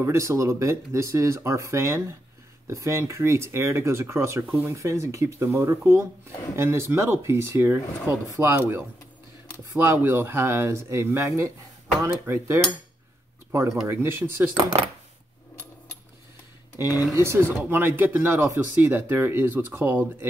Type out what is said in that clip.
Over this a little bit. This is our fan. The fan creates air that goes across our cooling fins and keeps the motor cool. And this metal piece here is called the flywheel. The flywheel has a magnet on it right there. It's part of our ignition system. And this is, when I get the nut off, you'll see that there is what's called